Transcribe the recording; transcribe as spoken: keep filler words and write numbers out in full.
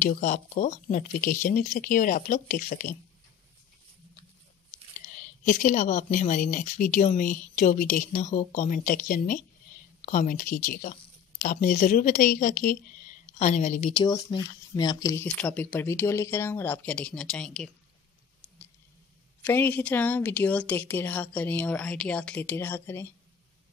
Video का आपको notification मिल सके और आप लोग देख सकें। इसके अलावा आपने हमारी नेक्स्ट वीडियो में जो भी देखना हो कमेंट सेक्शन में कमेंट कीजिएगा। आप मुझे ज़रूर बताइएगा कि आने वाली वीडियोस में मैं आपके लिए किस टॉपिक पर वीडियो लेकर आऊँ और आप क्या देखना चाहेंगे। फ्रेंड, इसी तरह वीडियोस देखते रहा करें और आइडियाज़ लेते रहा करें।